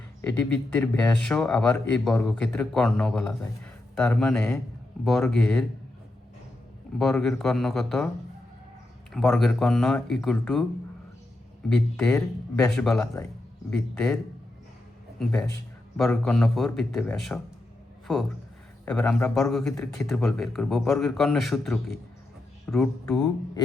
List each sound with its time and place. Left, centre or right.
0.2 s speech: centre
7.0 s speech: centre
9.1 s speech: centre
11.7 s speech: centre
15.2 s speech: centre